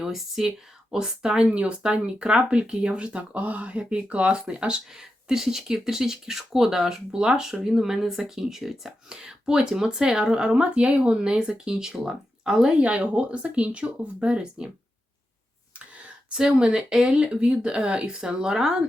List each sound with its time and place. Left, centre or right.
0.0 s speech: centre
12.8 s speech: right
16.3 s speech: centre